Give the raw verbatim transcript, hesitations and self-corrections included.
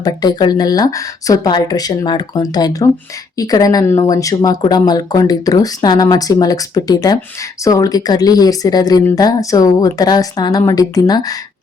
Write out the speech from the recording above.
ಬಟ್ಟೆಗಳನ್ನೆಲ್ಲ ಸ್ವಲ್ಪ ಆಲ್ಟ್ರೇಷನ್ ಮಾಡ್ಕೊತಾ ಇದ್ರು. ಈ ಕಡೆ ನಾನು ವಂಶುಮ ಕೂಡ ಮಲ್ಕೊಂಡಿದ್ರು. ಸ್ನಾನ ಮಾಡಿಸಿ ಮಲಗಿಸ್ಬಿಟ್ಟಿದ್ದೆ. ಸೊ ಅವಳಿಗೆ ಕರ್ಲಿ ಹೇರ್ಸ್ ಇರೋದ್ರಿಂದ, ಸೊ ಒಂಥರ ಸ್ನಾನ ಮಾಡಿದ ದಿನ.